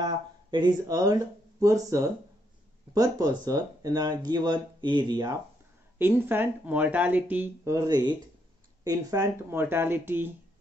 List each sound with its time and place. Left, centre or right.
0.0 s speech: centre